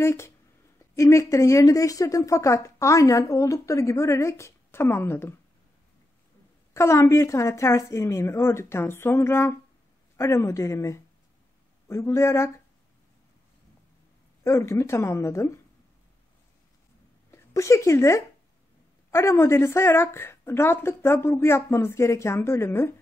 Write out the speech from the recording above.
İlmeklerin yerini değiştirdim fakat aynen oldukları gibi örerek tamamladım. Kalan bir tane ters ilmeğimi ördükten sonra ara modelimi uygulayarak örgümü tamamladım. Bu şekilde ara modeli sayarak rahatlıkla burgu yapmanız gereken bölümü